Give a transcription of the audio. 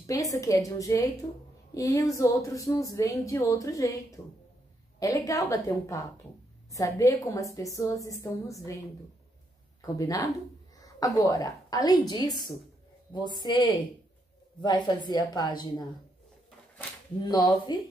Pensa que é de um jeito e os outros nos veem de outro jeito. É legal bater um papo, saber como as pessoas estão nos vendo. Combinado? Agora, além disso, você vai fazer a página 9.